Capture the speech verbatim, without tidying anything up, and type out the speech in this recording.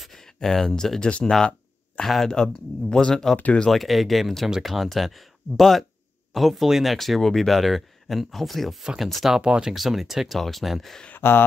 and just not had a, wasn't up to his like A game in terms of content. But hopefully next year will be better, and hopefully he'll fucking stop watching so many TikToks, man. Uh,